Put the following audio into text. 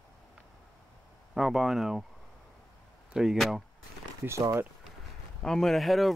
Albino. There you go. You saw it. I'm gonna head over.